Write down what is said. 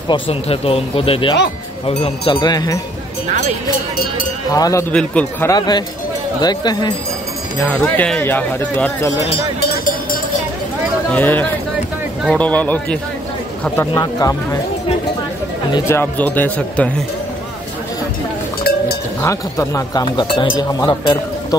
Person थे तो उनको दे दिया। अभी हम चल रहे हैं, हालत बिल्कुल ख़राब है। देखते हैं यहाँ रुके या हरिद्वार चल रहे हैं। ये घोड़ों वालों की खतरनाक काम है। नीचे आप जो देख सकते हैं इतना खतरनाक काम करते हैं कि हमारा पैर तो।